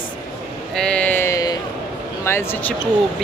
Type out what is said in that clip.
Mais de tipo.